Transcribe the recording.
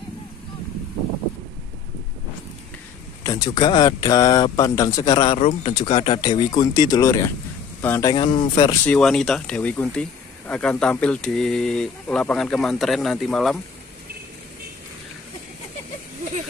Dan juga ada Pandan Sekar Arum dan juga ada Dewi Kunti dulur ya. Bantengan versi wanita Dewi Kunti akan tampil di lapangan Kemantren nanti malam.